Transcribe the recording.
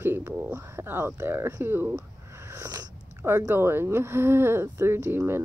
People out there who are going through demon.